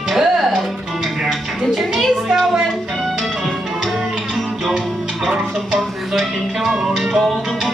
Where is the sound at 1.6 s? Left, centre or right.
Centre.